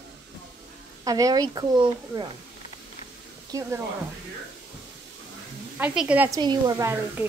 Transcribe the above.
A very cool room. Cute little room. I think that's maybe where Riley.